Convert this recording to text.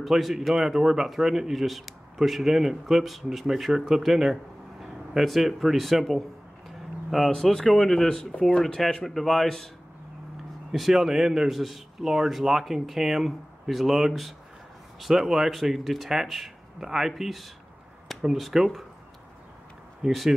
Place it. You don't have to worry about threading it. You just push it in and it clips, and just make sure it clipped in there. That's it. Pretty simple. So let's go into this forward attachment device. You see on the end there's this large locking cam, these lugs. So that will actually detach the eyepiece from the scope. You can see